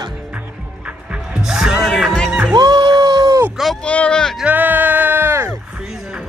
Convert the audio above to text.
Woo! Go for it! Yay!